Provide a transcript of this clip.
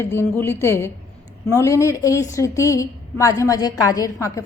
দিনগুলিতে নলিনীর এই স্মৃতি মাঝে মাঝে কাজের ফাঁকে।